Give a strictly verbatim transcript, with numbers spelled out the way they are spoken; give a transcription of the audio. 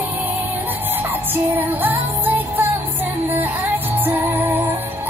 아찔한 lovesick 밤새 날.